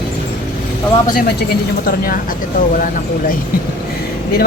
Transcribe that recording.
Mapapansin may check engine yung motor niya at ito wala nang kulay. Hindi na.